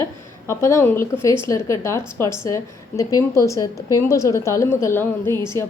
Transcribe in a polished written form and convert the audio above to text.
அப்போ தான் உங்களுக்கு ஃபேஸில் இருக்க டார்க் ஸ்பாட்ஸு, இந்த பிம்பிள்ஸோட தழும்புகள்லாம் வந்து ஈஸியாக.